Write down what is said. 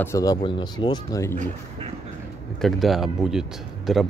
Довольно сложно, и когда будет доработан.